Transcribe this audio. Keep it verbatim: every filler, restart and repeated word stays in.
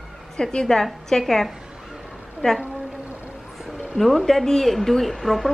Zet je daar, check her. Daar. No, Daddy, do it proper.